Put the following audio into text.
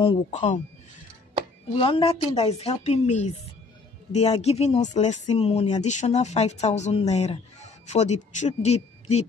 Will come. The other thing that is helping me is they are giving us lesson money, additional 5,000 naira for the.